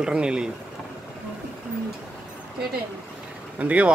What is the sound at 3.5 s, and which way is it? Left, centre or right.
Speech, centre.